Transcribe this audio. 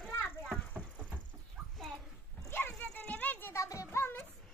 Grabla. Super. Wiem, że to nie będzie dobry pomysł.